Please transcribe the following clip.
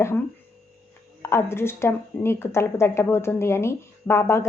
అదృష్టం నీకు తలుపు తట్టబోతుంది అని బాబా.